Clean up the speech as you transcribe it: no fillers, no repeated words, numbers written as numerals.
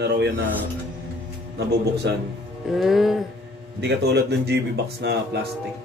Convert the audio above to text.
Na raw yan na nabubuksan. Hindi katulad ng GB box na plastic.